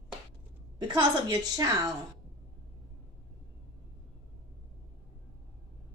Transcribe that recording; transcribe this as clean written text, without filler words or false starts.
Because of your child.